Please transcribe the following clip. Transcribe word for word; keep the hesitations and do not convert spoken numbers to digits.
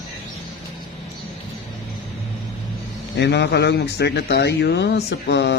Ayan mga kalog, mag-start na tayo sa pag